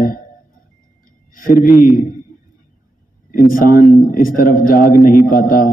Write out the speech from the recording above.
फिर भी इंसान इस तरफ जाग नहीं पाता।